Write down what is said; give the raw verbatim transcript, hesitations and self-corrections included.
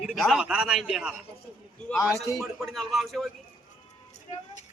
બીજા વધારા નાઈ બેઠા. આ પડીને હાલવા આવશે.